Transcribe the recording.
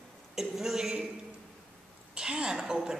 It really can open.